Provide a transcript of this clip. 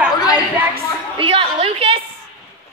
We got Lucas.